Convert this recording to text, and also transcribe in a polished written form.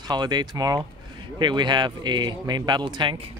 Holiday tomorrow. Here we have a main battle tank.